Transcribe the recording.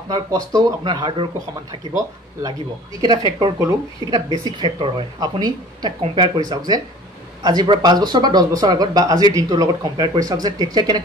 আপোনাৰ কষ্টও আপোনাৰ হাৰ্ডৱৰ্কো সমান থাকিব লাগিব। যিকেইটা ফেক্টৰ ক'লোঁ, সেইকেইটা বেছিক ফেক্টৰ হয়। আপুনি তাক কম্পেয়াৰ কৰি চাওক যে আজিৰ পৰা 5 বছৰ বা 10 বছৰ আগত বা আজিৰ দিনটোৰ লগত কম্পেয়াৰ কৰি চাওক যে তেতিয়া কেনেকুৱা।